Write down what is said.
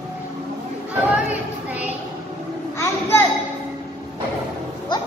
How are you today? I'm good. What